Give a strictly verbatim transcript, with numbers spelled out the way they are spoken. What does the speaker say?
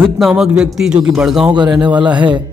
रोहित नामक व्यक्ति जो कि बड़गांव का रहने वाला है।